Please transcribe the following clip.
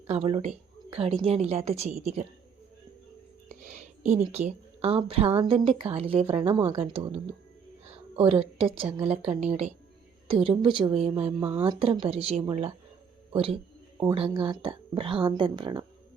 അവളുടെ കടിഞ്ഞാണില്ലാത്ത ചെയ്തികൾ. എനിക്ക് ആ ഭ്രാന്തൻ്റെ കാലിലെ വ്രണമാകാൻ തോന്നുന്നു. ഒരൊറ്റ ചങ്ങലക്കണ്ണിയുടെ തുരുമ്പ് ചുവയുമായി മാത്രം പരിചയമുള്ള ഒരു ഉണങ്ങാത്ത ഭ്രാന്തൻ വ്രണം.